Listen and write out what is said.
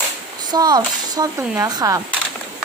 ชอบตรงเนี้ยค่ะ